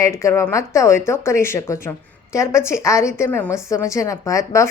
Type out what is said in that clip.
Add કરવા માગતા હોય તો કરી શકો છો. ત્યાર પછી આ રીતે મેં મસ્ત મજાના ભાત બાફી.